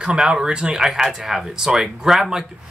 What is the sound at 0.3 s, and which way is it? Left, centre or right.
Speech, centre.